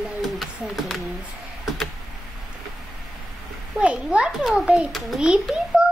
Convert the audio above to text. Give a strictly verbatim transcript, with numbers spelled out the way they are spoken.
Nine seconds. Wait, you have to obey three people?